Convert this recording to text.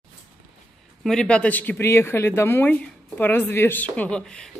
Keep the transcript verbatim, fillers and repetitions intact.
Мы, ребяточки, приехали домой, поразвешивала.